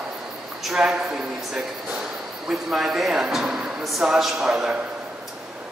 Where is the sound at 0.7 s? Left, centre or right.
Centre.